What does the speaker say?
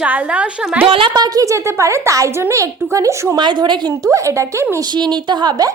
জাল দেওয়ার সময় দলা পাকিয়ে যেতে পারে, তাই জন্য একটুখানি সময় ধরে কিন্তু এটাকে মিশিয়ে নিতে হবে।